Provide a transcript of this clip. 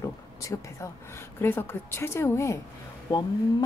취급해서 그래서 그 최제우의 원망.